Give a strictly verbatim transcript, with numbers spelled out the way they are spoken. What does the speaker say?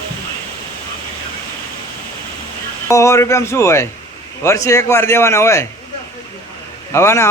સો રૂપિયામાં શું હોય? વર્ષે એક વાર દેવાના હોય. હવાના.